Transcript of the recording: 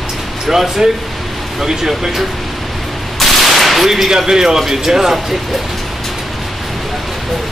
You're on safe? I'll get you a picture. I believe you got video of you too. Yeah, I'll take that.